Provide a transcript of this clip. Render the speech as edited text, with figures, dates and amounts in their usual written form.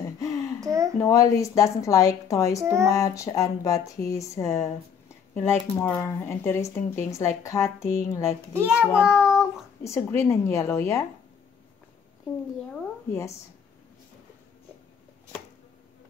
Noel doesn't like toys too much, and but he like more interesting things like cutting, like this one. It's a green and yellow, yeah? Yellow? Yes.